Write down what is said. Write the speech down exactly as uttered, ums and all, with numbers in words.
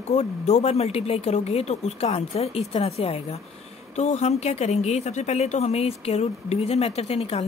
को दो बार मल्टीप्लाई करोगे तो उसका आंसर इस तरह से आएगा। तो हम क्या करेंगे, सबसे पहले तो हमें square root division method से निकालना।